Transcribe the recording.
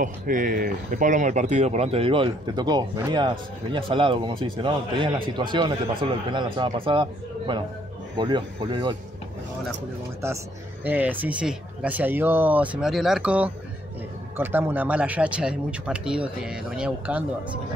Después hablamos del partido, pero antes del gol, te tocó, venías salado, como se dice, ¿no? Tenías las situaciones, te pasó lo del penal la semana pasada, bueno, volvió el gol. Hola Julio, ¿cómo estás? Sí, gracias a Dios se me abrió el arco, cortamos una mala racha de muchos partidos que lo venía buscando, así que.